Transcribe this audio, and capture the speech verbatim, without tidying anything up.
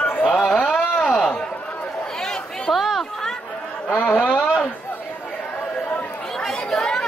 Aha! Po! Aha!